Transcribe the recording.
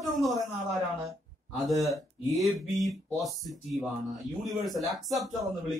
എന്ന് പറയുന്ന ആളാരാണ്? അത് AB positive ആണ്. യൂണിവേഴ്സൽ അക്സെപ്റ്റർ എന്ന് വിളിക്കും.